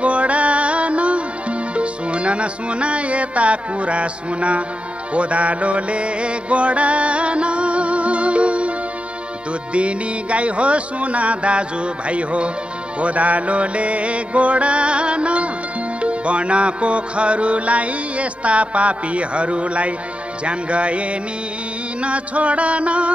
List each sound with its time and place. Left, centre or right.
0.0 s music: right
9.8 s music: right
13.0 s mantra: right
16.0 s music: right